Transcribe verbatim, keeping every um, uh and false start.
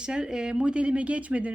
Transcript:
E, modelime geçmeden